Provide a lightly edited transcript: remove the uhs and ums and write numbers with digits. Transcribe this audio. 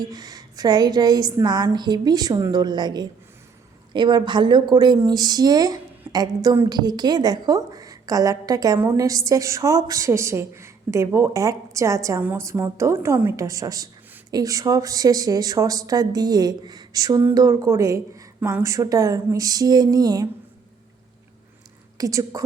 Fried rice, নান heavy সুন্দর লাগে। এবার ভালো করে মিশিয়ে একদম ঢেকে দেখো কালারটা কেমন এসছে। সব শেষে দেব 1 চা চামচ মতো টমেটো সস। এই সব শেষে সসটা দিয়ে সুন্দর করে মাংসটা মিশিয়ে নিয়ে কিছুক্ষণ।